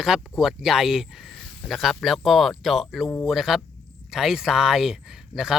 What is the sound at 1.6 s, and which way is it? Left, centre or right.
Speech, centre.